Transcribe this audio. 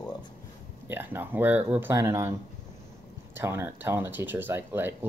Of. Yeah, no, we're planning on telling the teachers like